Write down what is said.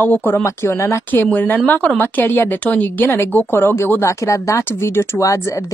Gũkorwo makĩonana kĩmwĩrĩ na nĩmakorwo makĩaria ndeto nyingĩ, na nĩngũkorwo ngĩgũthakĩra that video towards the.